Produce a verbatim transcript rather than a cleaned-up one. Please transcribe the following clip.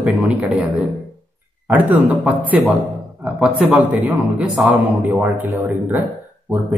பெண்மணி கிடையாது. அடுத்தது வந்து பத்சேபாள். பத்சேபாள் தெரியும் நமக்கு, சாலமோனுடைய வாழ்க்கையில் வருகின்ற ஒரு பெண்.